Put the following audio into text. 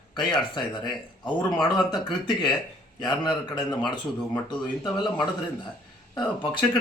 ಕೈ ಆಡಿಸ್ತಾ ಇದ್ದಾರೆ. ಅವರು ಮಾಡುವಂಥ ಕೃತ್ಯಕ್ಕೆ ಯಾರನ್ನಾರ ಕಡೆಯಿಂದ ಮಾಡಿಸೋದು ಮಟ್ಟೋದು ಇಂಥವೆಲ್ಲ ಮಾಡೋದ್ರಿಂದ ಪಕ್ಷಕ್ಕೆ.